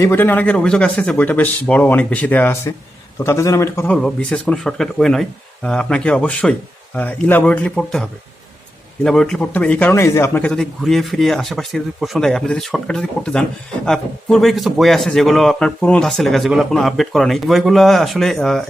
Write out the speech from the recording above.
এই বইটা নিয়ে অনেকের অভিযোগ আছে যে বইটা বেশ বড়, অনেক বেশি দেওয়া আছে। তো তাদের জন্য আমি একটা কথা বলবো, বিশেষ কোনো শর্টকাট ওয়ে নয়। আপনাকে অবশ্যই ইলাবোরেটলি পড়তে হবে। ইলাবোরেটলি পড়তে হবে এই কারণেই যে আপনাকে যদি ঘুরিয়ে ফিরিয়ে আশেপাশ থেকে যদি প্রশ্ন দেয়, আপনি যদি শর্টকাট যদি পড়তে যান, পূর্বে কিছু বই আছে যেগুলো আপনার পুরোনো ধাঁচে লেখা, যেগুলো কোনো আপডেট করা নেই, বইগুলো আসলে।